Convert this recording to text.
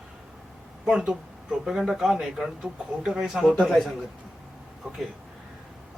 पण तो प्रोपेगंडा का नाही? कारण तो खोटं काही सांगत नाही. खोटं काय सांगत नाही. ओके.